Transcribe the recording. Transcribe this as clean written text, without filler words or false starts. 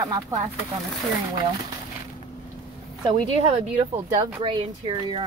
Got my plastic on the steering wheel. So we do have a beautiful dove gray interior.